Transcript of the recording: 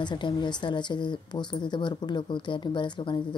साठी आम्ही ज्या स्थलाच्या तिथे पोहोचलो तिथे भरपूर लोक होते आणि बऱ्याच लोकांनी तिथे.